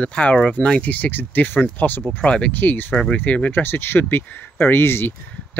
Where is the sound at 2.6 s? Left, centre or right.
Left.